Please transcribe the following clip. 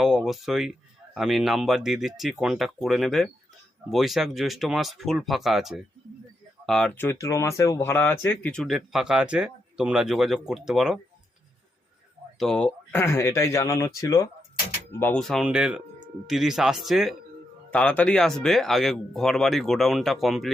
অবশ্যই আমি নাম্বার দিয়ে দিচ্ছি, কন্ট্যাক্ট করে নেবে। বৈশাখ জ্যৈষ্ঠ মাস ফুল ফাঁকা আছে, আর চৈত্র মাসেও ভাড়া আছে, কিছু ডেট ফাঁকা আছে, তোমরা যোগাযোগ করতে পারো। তো এটাই জানানোর ছিল। বাবু সাউন্ডের 30 আসছে, তাড়াতাড়ি আসবে, আগে ঘর বাড়ি গোডাউনটা কমপ্লিট।